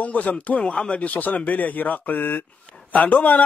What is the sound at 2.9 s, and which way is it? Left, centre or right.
Speech, left.